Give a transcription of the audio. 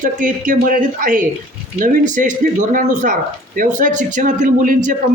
इतके मर्यादित आहे. नवीन शैक्षणिक धोरणानुसार व्यावसायिक शिक्षणातील मुलींचे प्रमाण.